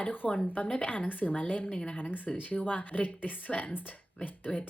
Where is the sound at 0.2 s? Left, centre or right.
Left.